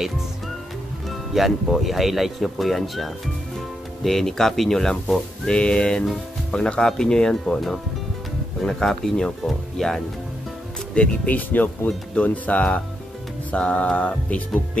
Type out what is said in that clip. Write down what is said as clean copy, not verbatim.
Yan po, i-highlight nyo po yan siya. Then, i-copy nyo lang po. Then, pag na-copy nyo yan po, no? Pag na-copy nyo po, yan. Then, i-paste nyo po doon sa Facebook page.